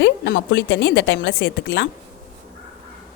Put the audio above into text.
நம்ம புளி தண்ணி இந்த டைமில் சேர்த்துக்கலாம்.